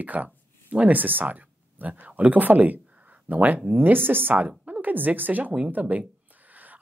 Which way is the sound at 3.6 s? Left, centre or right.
Right.